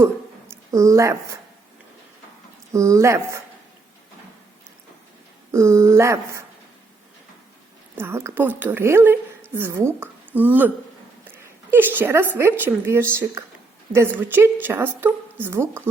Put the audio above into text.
Лев. Лев. Лев. Так, повторили звук Л. І ще раз вивчимо віршик, де звучить часто звук.